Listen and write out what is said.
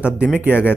शताब्दी में किया गया।